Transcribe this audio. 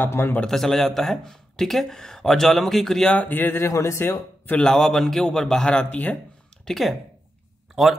तापमान बढ़ता चला जाता है, ठीक है। और ज्वालामुखी क्रिया धीरे धीरे होने से फिर लावा बन के ऊपर बाहर आती है, ठीक है। और